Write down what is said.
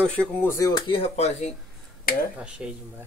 O Chico Museu aqui, rapaz. É? Tá cheio demais.